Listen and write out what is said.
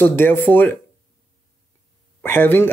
So therefore, having